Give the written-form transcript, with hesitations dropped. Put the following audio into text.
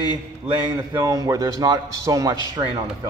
Laying the film where there's not so much strain on the film.